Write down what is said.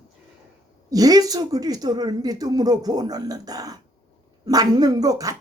예수 그리스도를 믿음으로 구원 얻는다. 맞는 것.